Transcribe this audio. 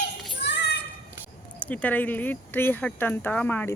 ಈ ಥರ ಇಲ್ಲಿ ಟ್ರೀ ಹಟ್ ಅಂತ ಮಾಡಿ.